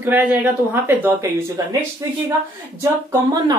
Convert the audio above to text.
कराया जाएगा तो वहां पे द का यूज होगा। नेक्स्ट देखिएगा, जब कॉमन।